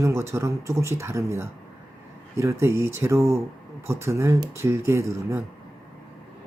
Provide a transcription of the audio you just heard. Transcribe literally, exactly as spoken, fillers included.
것처럼 조금씩 다릅니다. 이럴 때 이 제로 버튼을 길게 누르면.